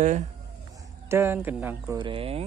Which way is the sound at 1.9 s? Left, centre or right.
Right.